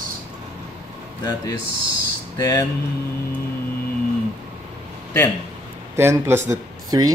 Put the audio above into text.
That is 10. 10. 10 plus the 3.